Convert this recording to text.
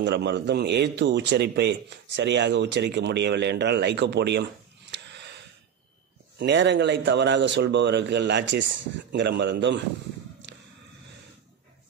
மருந்தும், எழுத்து உச்சரிப்பை சரியாக உச்சரிக்க முடியவில்லை என்றால் லைக்கோபோடியம், நேரங்களை தவறாக சொல்பவருக்கு லாச்சிஸ்ங்கிற மருந்தும்.